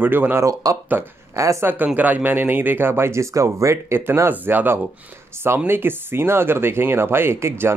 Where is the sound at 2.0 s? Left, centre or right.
Right.